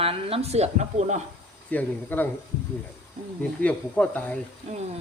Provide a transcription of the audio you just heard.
นน้ำเสือกเนาะปู่เนาะ เสียงนี่กำลังนี่แหละ นี่เรียกผูกคอตาย